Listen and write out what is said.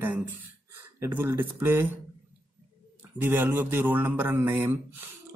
Times. It will display the value of the roll number and name.